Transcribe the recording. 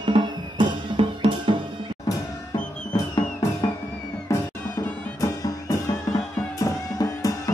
(no speech)